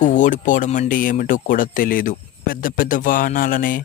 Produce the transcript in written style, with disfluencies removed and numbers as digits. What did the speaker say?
ఓడిపోవడం అంటే ఏమిటో కూడా తెలియదు. పెద్ద పెద్ద వాహనాలని.